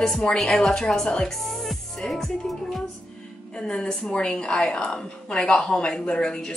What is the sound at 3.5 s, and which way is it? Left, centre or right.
A woman's voice, centre.